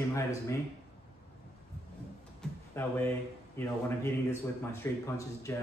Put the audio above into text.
Same height as me. That way, you know, when I'm hitting this with my straight punches, jab,